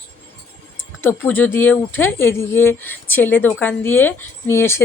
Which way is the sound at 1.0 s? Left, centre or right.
Centre.